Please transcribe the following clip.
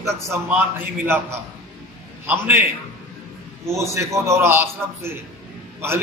तक सम्मान नहीं मिला था। हमने वो शेखोद्दौला आश्रम से पहली।